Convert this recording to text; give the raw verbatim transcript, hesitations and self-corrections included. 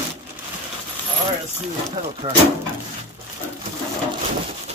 All right, let's see this pedal car.